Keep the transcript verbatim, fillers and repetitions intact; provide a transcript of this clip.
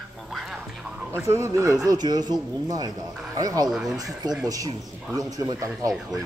啊，所以你有时候觉得说无奈的，还好我们是多么幸福，不用去那边当炮灰。